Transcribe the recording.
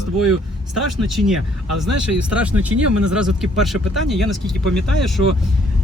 З тобою страшно чи ні? Але знаєш, і страшно чи ні, у мене зразу таке перше питання. Я наскільки пам'ятаю, що.